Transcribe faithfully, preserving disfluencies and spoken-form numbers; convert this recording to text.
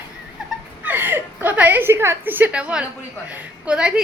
কোথায় এসে খাচ্ছিস সেটা বল। কোথায়?